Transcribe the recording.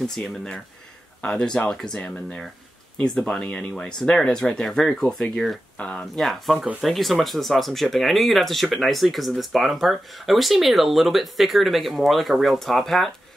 Can see him in there. There's Alakazam in there. He's the bunny anyway. So there it is right there. Very cool figure. Yeah, Funko, thank you so much for this awesome shipping. I knew you'd have to ship it nicely because of this bottom part. I wish they made it a little bit thicker to make it more like a real top hat.